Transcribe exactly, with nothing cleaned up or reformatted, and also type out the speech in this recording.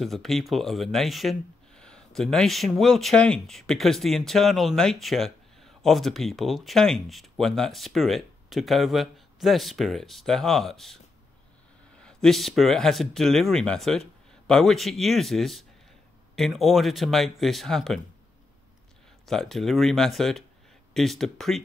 Of the people of a nation, the nation will change because the internal nature of the people changed when that spirit took over their spirits, their hearts. This spirit has a delivery method by which it uses in order to make this happen. That delivery method is the preaching.